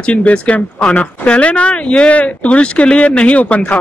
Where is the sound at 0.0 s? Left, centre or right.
Centre.